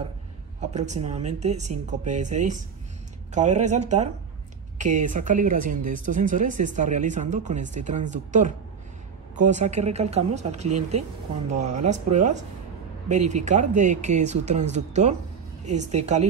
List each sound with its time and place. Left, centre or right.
0.6 s speech: centre